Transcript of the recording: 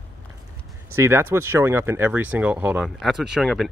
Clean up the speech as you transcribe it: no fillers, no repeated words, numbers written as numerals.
See, that's what's showing up in every single, hold on. That's what's showing up in